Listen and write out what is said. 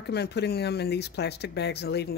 I recommend putting them in these plastic bags and leaving